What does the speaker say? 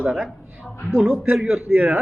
Olarak bunu periyotlayarak.